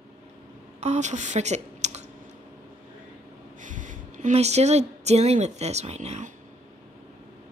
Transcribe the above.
Oh, for frick's sake. Am I seriously dealing with this right now?